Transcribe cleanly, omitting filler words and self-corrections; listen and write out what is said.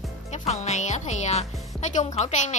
Cái phần này thì nói chung khẩu trang này.